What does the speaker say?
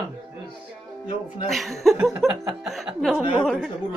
Yes. Jo, of not. No more.